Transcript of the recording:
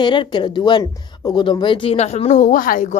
Heerar kala duwan. Ugu dambeyntiina xubnuhu waxa ay.